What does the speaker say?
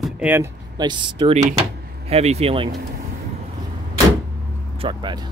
And nice, sturdy, heavy feeling truck bed.